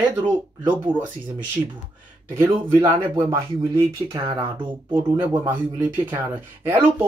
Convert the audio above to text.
သူတို့လုပ်ဖို့တော့အစီအစဉ်မရှိဘူး။တကယ်လို့ Villa နဲ့ပွဲမှာ humiliate ဖြစ်ခံရတာတို့ Porto နဲ့ပွဲမှာ humiliate ဖြစ်ခံရတာအဲ့လိုပုံ